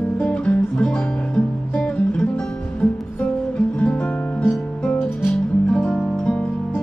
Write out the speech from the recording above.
(no speech)